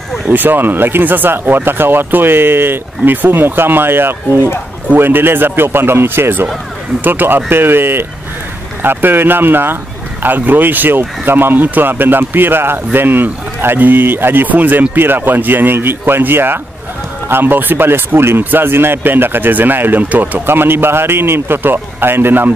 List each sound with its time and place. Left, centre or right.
0.3 s speech: right
18.4 s speech: right